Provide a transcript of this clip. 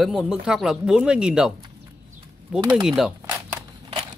Với một mức thóc là 40.000 đồng. 40.000 đồng.